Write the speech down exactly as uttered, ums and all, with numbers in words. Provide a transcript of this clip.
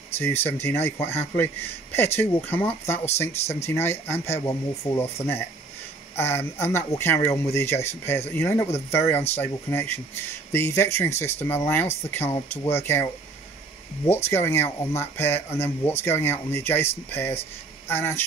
to seventeen A quite happily. Pair two will come up, that will sync to seventeen A, and pair one will fall off the net. Um, and that will carry on with the adjacent pairs. And you'll end up with a very unstable connection. The vectoring system allows the card to work out what's going out on that pair and then what's going out on the adjacent pairs, and actually